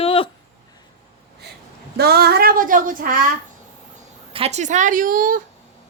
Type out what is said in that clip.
너 할아버지하고 자. 같이 사류.